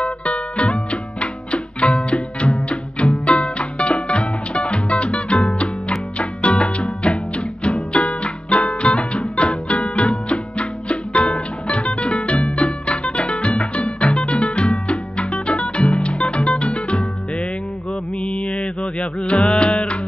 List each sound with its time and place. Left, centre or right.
0.0 s music: left